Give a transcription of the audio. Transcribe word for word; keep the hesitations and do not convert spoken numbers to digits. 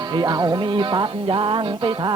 เอามีตัดยางไปทา